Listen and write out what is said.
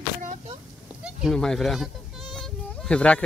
Nu mai vrea. Vrea.